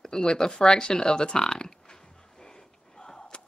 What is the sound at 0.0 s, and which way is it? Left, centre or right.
Speech, centre.